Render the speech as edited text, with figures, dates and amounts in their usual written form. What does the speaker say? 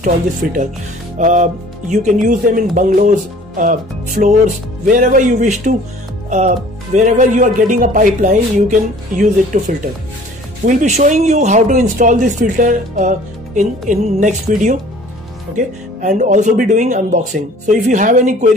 Install this filter. You can use them in bungalows, floors, wherever you wish to. Wherever you are getting a pipeline, you can use it to filter. We'll be showing you how to install this filter in next video, okay, and also be doing unboxing. So if you have any query,